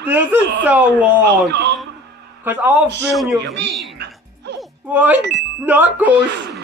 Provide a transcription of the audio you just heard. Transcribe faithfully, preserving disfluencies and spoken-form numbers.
This is so wrong. Cause I'll feel you. You mean? What? Knuckles?